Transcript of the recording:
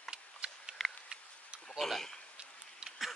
Makoda.